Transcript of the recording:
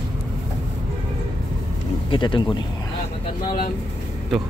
Kita tunggu nih. Nah, makan malam. Tuh.